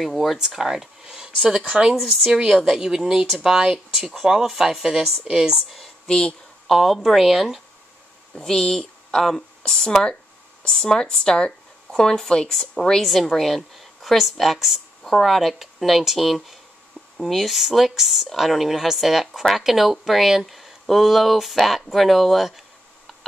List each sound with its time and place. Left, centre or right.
0.1 s speech: centre
0.4 s speech: centre
6.0 s speech: centre
6.7 s speech: centre
8.4 s speech: centre
11.9 s speech: centre
15.0 s speech: centre
15.3 s speech: centre